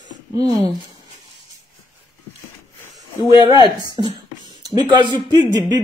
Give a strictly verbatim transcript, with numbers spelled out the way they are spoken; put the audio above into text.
Mm. You were right. Because you picked the big.